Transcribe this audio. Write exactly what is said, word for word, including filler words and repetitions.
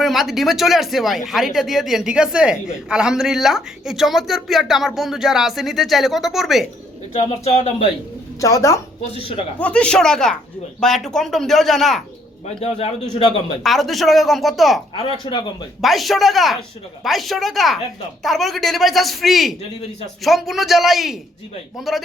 মাদি ডিমে চলে আসছে ভাই, হাড়িটা দিয়ে দিন, ঠিক আছে? জি ভাই। আলহামদুলিল্লাহ, এই চমৎকার পেয়ারটা আমার বন্ধু যারা আছে নিতে চাইলে কত পড়বে? এটা আমার চাওয়া দাম ভাই। চাওয়া দাম পঁচিশশো টাকা। পঁচিশশো টাকা। জি ভাই। ভাই একটু কম টম দেওয়া যায় না? ভাই দেওয়া যায়, আরো দুইশো টাকা কম ভাই। আরো দুশো টাকা কম, কত? আরো একশো টাকা কম ভাই। বাইশশো টাকা। বাইশশো টাকা। বাইশশো টাকা। একদম। তারপর কি delivery charge free? Delivery charge সম্পূর্ণ জেলাই। জি ভাই। বন্ধুরা।